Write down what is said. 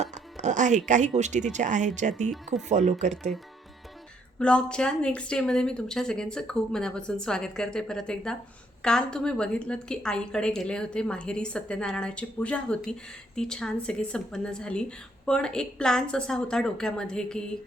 आहे, काही गोष्टी तिच्या आहेत ज्या ती खूप फॉलो करते. व्लॉगच्या नेक्स्ट डेमध्ये मी तुमच्या सगळ्यांचं खूप मनापासून स्वागत करते परत एकदा. काल तुम्ही बघितलं की आईकडे गेले होते, माहेरी सत्यनारायणाची पूजा होती, ती छान सगळी संपन्न झाली. पण एक प्लॅन्स असा होता डोक्यामध्ये की